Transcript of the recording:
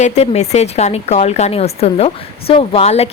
అయితే మెసేజ్ కానీ కాల్ కానీ వస్తుందో సో వాళ్ళకి.